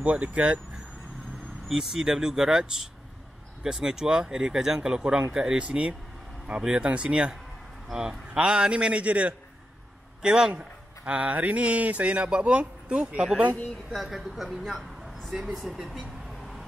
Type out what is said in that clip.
Buat dekat ECW Garage dekat Sungai Chua, area Kajang. Kalau korang kat area sini, boleh datang sini lah. Ni manager dia. Okay bang. Hari ni saya nak buat apa bang? Tu, apa bang? Hari ni kita akan tukar minyak semi sintetik.